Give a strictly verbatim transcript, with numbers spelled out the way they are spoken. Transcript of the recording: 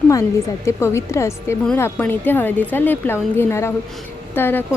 मानली जाते, पवित्र असते, म्हणून आपण इथे हळदीचा लेप लावून घेणार आहोत. तर.